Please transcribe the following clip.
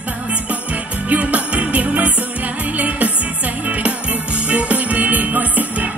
บ่าวสิบอกไปอยู่มาคนเดียวมาโซไลเลยตัดสินใจไปหาโอ้เอ้ยไม่ได้ฮอดสิกลับ